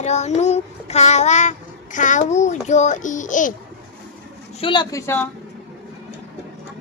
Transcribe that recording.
બહારનું ખાવું જોઈએ. શું લખ્યું છે?